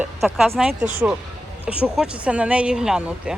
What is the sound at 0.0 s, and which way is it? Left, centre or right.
Speech, centre.